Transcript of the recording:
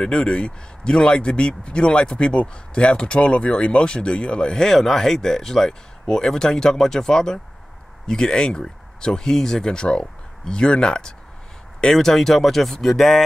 To do, do you? You don't like for people to have control of your emotions, do you? I was like, hell no, I hate that. She's like, well, every time you talk about your father, you get angry. So he's in control. You're not. Every time you talk about your dad,